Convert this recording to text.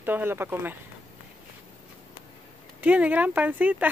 Todo se lo va a comer. Tiene gran pancita.